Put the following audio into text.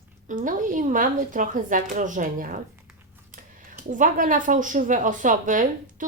No i mamy trochę zagrożenia. Uwaga na fałszywe osoby.